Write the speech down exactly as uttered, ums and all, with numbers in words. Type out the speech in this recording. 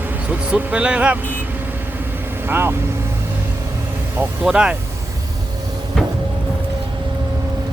สุดๆไปเลยครับ อ้าว ออกตัวได้